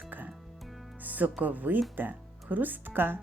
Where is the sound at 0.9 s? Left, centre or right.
Right.